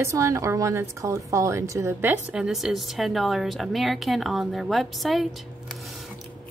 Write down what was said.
This one or one that's called Fall into the Abyss, and this is $10 American on their website.